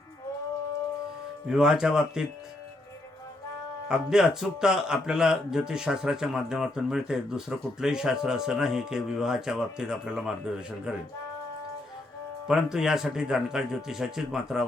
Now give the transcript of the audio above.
विवाहाच्या बाबतीत अगदी अचूकता आपल्याला ज्योतिषशास्त्राच्या माध्यमातून मिळते. दुसरं कुठलंही शास्त्र असं नाही की विवाहाच्या बाबतीत आपल्याला मार्गदर्शन करेल, परंतु यासाठी जाणकार ज्योतिषाचीच मात्र.